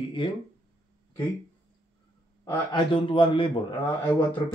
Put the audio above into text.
Okay? I don't want labor. I want.